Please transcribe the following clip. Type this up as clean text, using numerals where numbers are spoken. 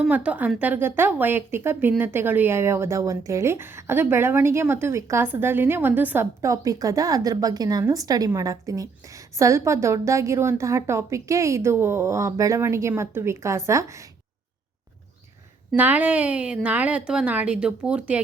ಮತ್ತು ಅಂತರ್ಗತ ವೈಯಕ್ತಿಕ ಭಿನ್ನತೆಗಳು ಯಾವ್ಯಾವದಾವು ಅಂಥೇಳಿ. ಅದು ಬೆಳವಣಿಗೆ ಮತ್ತು ವಿಕಾಸದಲ್ಲಿನೇ ಒಂದು ಸಬ್ ಟಾಪಿಕ್ ಅದ, ಅದ್ರ ಬಗ್ಗೆ ನಾನು ಸ್ಟಡಿ ಮಾಡಾಕ್ತೀನಿ. ಸ್ವಲ್ಪ ದೊಡ್ಡದಾಗಿರುವಂತಹ ಟಾಪಿಕ್ಕೇ ಇದು, ಬೆಳವಣಿಗೆ ಮತ್ತು ವಿಕಾಸ. ನಾಳೆ ಅಥವಾ ನಾಡಿದ್ದು ಪೂರ್ತಿಯಾಗಿ.